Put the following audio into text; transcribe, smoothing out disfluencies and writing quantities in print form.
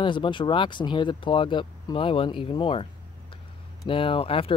There's a bunch of rocks in here that plug up my one even more. Now, after